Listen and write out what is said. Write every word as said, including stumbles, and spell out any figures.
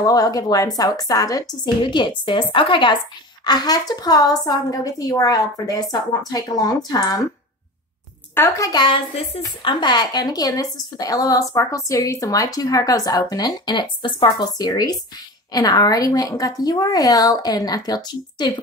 L O L giveaway. I'm so excited to see who gets this. Okay, guys, I have to pause so I can go get the U R L for this, so it won't take a long time. Okay, guys, this is, I'm back, and again, this is for the L O L Sparkle Series and Way Two Hair Goes Opening, and it's the Sparkle Series. And I already went and got the U R L, and I filtered the